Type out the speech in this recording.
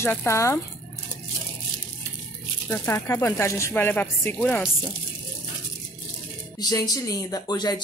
Já tá acabando, tá? A gente vai levar pra segurança. Gente linda, hoje é